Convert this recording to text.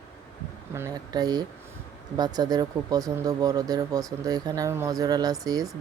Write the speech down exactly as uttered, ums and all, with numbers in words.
মানে একটা ই, বাচ্চাদেরও খুব পছন্দ, বড়দেরও পছন্দ। এখানে আমি মজরেলা চিজ।